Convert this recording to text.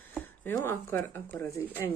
Jó, akkor az így ennyi.